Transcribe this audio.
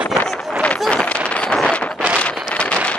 でね、考えて。そうですね。